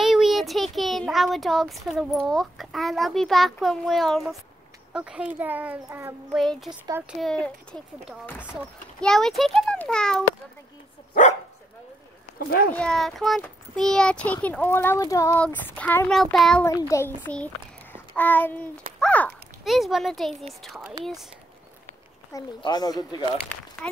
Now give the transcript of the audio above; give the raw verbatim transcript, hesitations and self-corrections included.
We are taking our dogs for the walk, and I'll be back when we're almost... Okay then, um, we're just about to take the dogs, so yeah, we're taking them now. Come on. Yeah, come on. We are taking all our dogs, Caramel Belle and Daisy. And, ah, there's one of Daisy's toys. Let me just... I know, don't take her. I